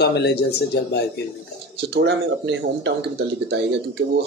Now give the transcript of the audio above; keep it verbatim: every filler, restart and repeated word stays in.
मिले जल्द से जल्द बाहर खेलने का। तो थोड़ा हमें अपने होम टाउन के मुतालिक बताइएगा, क्योंकि वो।